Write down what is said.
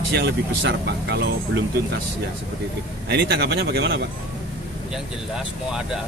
Yang lebih besar, Pak, kalau belum tuntas ya seperti itu. Nah, ini tanggapannya bagaimana, Pak? Yang jelas mau ada.